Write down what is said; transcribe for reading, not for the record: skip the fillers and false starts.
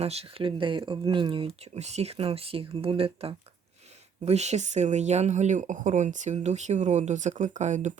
Наших людей обмінюють усіх на усіх, буде так. Вищі сили, янголів, охоронців, духів роду закликаю.